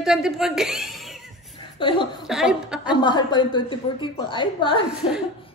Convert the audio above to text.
24K. Ang mahal pa yung 24K pang eye bag.